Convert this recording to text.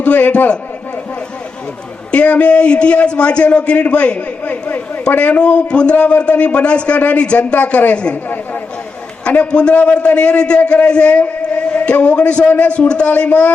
હેઠળ એ અમે ઇતિહાસ વાંચેલો કિરીટભાઈ, પણ એનું પુનરાવર્તન બનાસકાંઠાની જનતા કરે છે. અને પુનરાવર્તન એ રીતે કરે છે કે 1947માં.